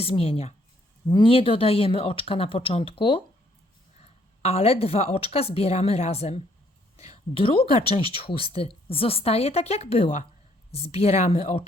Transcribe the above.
Zmienia. Nie dodajemy oczka na początku, ale dwa oczka zbieramy razem. Druga część chusty zostaje tak, jak była. Zbieramy oczko.